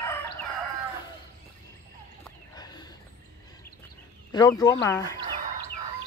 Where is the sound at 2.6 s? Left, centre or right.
Centre.